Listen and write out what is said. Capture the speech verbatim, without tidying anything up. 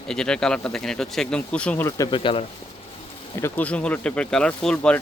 এই যেটার কালারটা দেখেন, এটা হচ্ছে একদম কুসুম হলুদ টাইপের কালার, এটা কুসুম হলুদ টাইপের কালার, ফুল বডি।